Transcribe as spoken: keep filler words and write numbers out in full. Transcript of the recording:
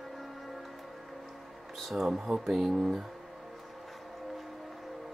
So I'm hoping.